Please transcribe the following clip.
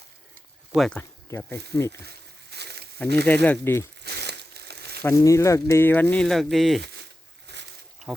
กล้วยก่อน เดี๋ยวไปมีดก่อน วันนี้ได้เลิกดี วันนี้เลิกดี วันนี้เลิกดี เขา